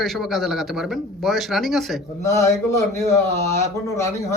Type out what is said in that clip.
হিসেবে কাজে লাগাতে পারবেন। বয়স রানিং আছে? না, এগুলো এখনো রানিং।